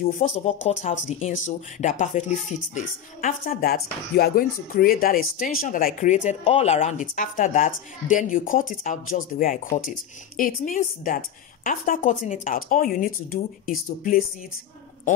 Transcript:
You will first of all cut out the insole that perfectly fits this. After that, you are going to create that extension that I created all around it. After that, then you cut it out just the way I cut it. It means that after cutting it out, all you need to do is to place it.